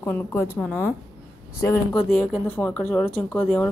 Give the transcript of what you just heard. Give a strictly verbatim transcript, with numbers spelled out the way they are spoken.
కొనుక్కోవచ్చు మనం. సో ఇక్కడ ఇంకో దేవుడి కింద ఫోన్ ఇక్కడ చూడొచ్చు, ఇంకో దేవుడు.